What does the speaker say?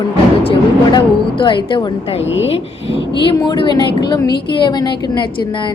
ఉంటారు, చెవులు కూడా ఊగుతూ అయితే ఉంటాయి. ఈ మూడు వినాయకుల్లో మీకు ఏ వినాయకుడు నచ్చిందా?